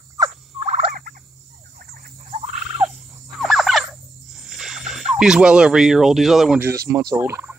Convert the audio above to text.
He's well over a year old. These other ones are just months old.